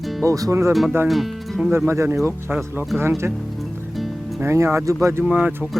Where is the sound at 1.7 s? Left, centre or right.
Right.